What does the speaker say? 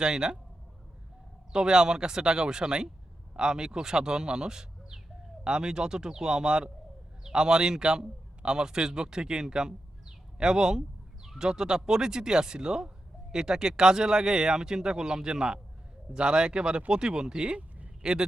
জানি না, তবে আমার কাছে টাকা পয়সা নাই, আমি খুব সাধারণ মানুষ। আমি যতটুকু আমার আমার ইনকাম, আমার ফেসবুক থেকে ইনকাম এবং যতটা পরিচিতি আছিল, এটাকে কাজে লাগিয়ে আমি চিন্তা করলাম যে না, যারা একেবারে প্রতিবন্ধী এদের।